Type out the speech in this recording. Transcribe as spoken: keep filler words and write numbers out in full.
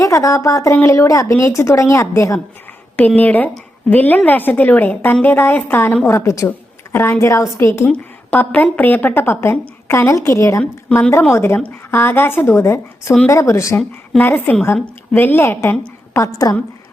കഥാപാത്രങ്ങളിലൂടെ അഭിനയിച്ചു തുടങ്ങിയ അദ്ദേഹം പിന്നീട് വില്ലൻ വേഷത്തിലൂടെ തന്റേതായ സ്ഥാനം ഉറപ്പിച്ചു. റാഞ്ചി റാവു സ്പീക്കിംഗ്, പപ്പൻ പ്രിയപ്പെട്ട പപ്പൻ, കനൽ കിരീടം, മന്ത്രമോതിരം, ആകാശദൂത്, സുന്ദരപുരുഷൻ, നരസിംഹം, വെല്ലേട്ടൻ, പത്രം.